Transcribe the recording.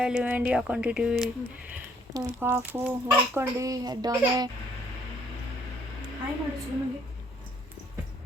ಇಲ್ಲಿ ಮೆಹಂದಿ ಹಾಕೊಂಡಿದ್ದೀವಿ. ಪಾಪು ಮಲ್ಕೊಂಡು ಎದ್ದವನೆ. ಹಾಯ್ ಮಾಡು ಸುಮ್ಮನೆ.